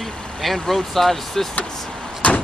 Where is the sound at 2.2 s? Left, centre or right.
Left.